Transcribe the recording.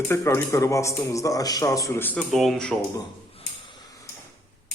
Tekrar yukarı bastığımızda aşağı süresi de dolmuş oldu.